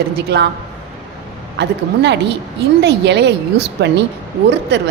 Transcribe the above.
தெரிஞ்சுக்கலாம். அதுக்கு முன்னாடி இந்த இலையை யூஸ் பண்ணி ஒருத்தர்.